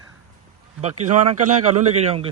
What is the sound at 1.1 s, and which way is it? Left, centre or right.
A man's voice, right.